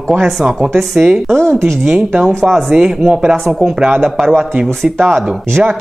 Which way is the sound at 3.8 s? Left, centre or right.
Right.